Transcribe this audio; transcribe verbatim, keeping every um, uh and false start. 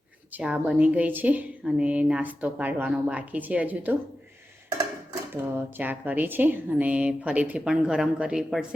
ચા બની ગઈ છે અને નાસ્તો કાઢવાનો બાકી છે હજુ તો. તો ચા કરી છે અને ફરીથી પણ ગરમ કરવી પડશે.